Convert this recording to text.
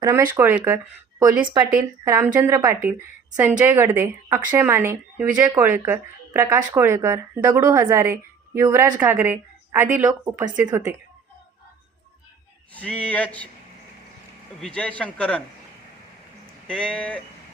Ramesh Kolekar, police Patil Ramchandra Patil, Sanjay Gadade, अक्षय माने, विजय कोळेकर, प्रकाश कोळेकर, दगडू हजारे, युवराज घागरे आदी लोक उपस्थित होते. CH Vijay Shankaran हे.